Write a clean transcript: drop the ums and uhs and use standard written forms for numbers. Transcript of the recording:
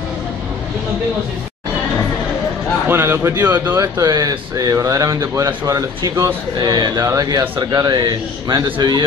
Bueno, el objetivo de todo esto es verdaderamente poder ayudar a los chicos. La verdad que acercar mediante ese video.